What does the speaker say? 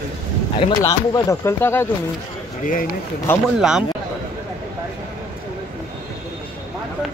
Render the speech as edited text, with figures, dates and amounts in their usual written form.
अरे मग लांब उभा ढकलता काय तुम्ही? हा मग लांब.